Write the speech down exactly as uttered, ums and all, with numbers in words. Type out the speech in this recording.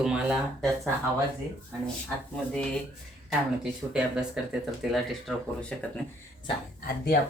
तुम्हाला त्याचा आवाज येईल आणि आतमध्ये काय म्हणते, छोटी अभ्यास करते तर तिला डिस्टर्ब करू शकत नाही. चालेल, आधी आपण.